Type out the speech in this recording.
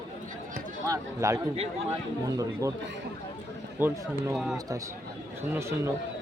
লালটু মণ্ডল। গোল গোল শূন্য অবস্থায় 0-0।